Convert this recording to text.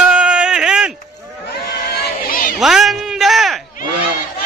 Hind, Vande.